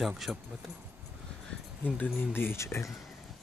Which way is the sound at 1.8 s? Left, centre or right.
Left.